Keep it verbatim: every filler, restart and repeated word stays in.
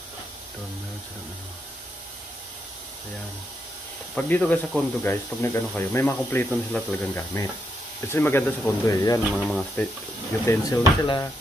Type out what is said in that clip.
Ito, meron silang ano. Ayan. Pag dito guys sa condo guys, pag nag-ano kayo, may mga kompleto na sila talagang gamit. Kasi maganda sa condo eh. Yan, mga mga utensil na sila.